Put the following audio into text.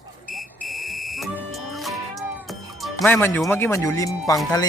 ไม่มันอยู่เมื่อกี้มันอยู่ริมฝั่งทะเล